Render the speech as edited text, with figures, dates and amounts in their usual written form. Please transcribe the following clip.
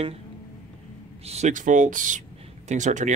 6 volts, things start turning.